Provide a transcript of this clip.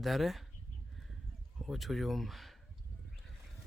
વધારે ઓછું ઝૂમ.